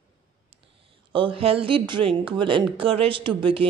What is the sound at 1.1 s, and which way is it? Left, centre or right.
Speech, right.